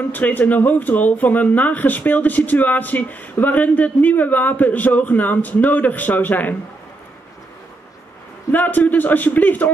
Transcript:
Treedt in de hoofdrol van een nagespeelde situatie waarin dit nieuwe wapen zogenaamd nodig zou zijn. Laten we dus alsjeblieft